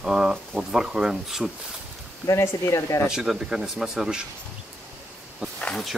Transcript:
Од Врховен суд. Да не се дираат гаражи. Значи дека не сме се рушат. Значи,